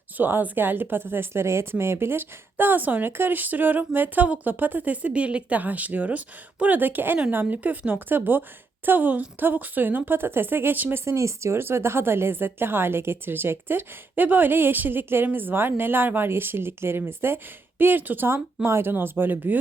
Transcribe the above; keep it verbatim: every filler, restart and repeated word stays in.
Su az geldi, patateslere yetmeyebilir. Daha sonra karıştırıyorum ve tavukla patatesi birlikte haşlıyoruz. Buradaki en önemli püf nokta bu. Tavuğun, tavuk suyunun patatese geçmesini istiyoruz ve daha da lezzetli hale getirecektir. Ve böyle yeşilliklerimiz var. Neler var yeşilliklerimizde? Bir tutam maydanoz, böyle büyük.